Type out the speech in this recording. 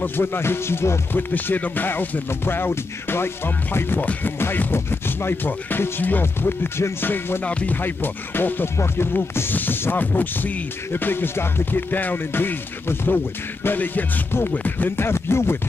When I hit you off with the shit I'm housing, I'm rowdy, like I'm Piper, I'm hyper, sniper, hit you off with the ginseng when I be hyper, off the fucking roots, I proceed. If niggas got to get down indeed, let's do it. Better yet, screw it, and F you it.